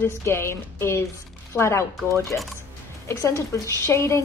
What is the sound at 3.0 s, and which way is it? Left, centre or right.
Speech, left.